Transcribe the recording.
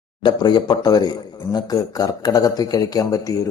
എന്റെ പ്രിയപ്പെട്ടവരെ, നിങ്ങൾക്ക് കർക്കിടകത്തിൽ കഴിക്കാൻ പറ്റിയൊരു